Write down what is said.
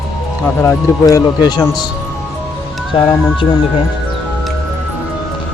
అసలు అదిరిపోయే లొకేషన్స్, చాలా మంచిగా ఉంది ఫ్రెండ్స్.